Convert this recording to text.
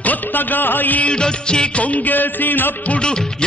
కొత్తగా ఈడొచ్చి కొంగేసినప్పుడు.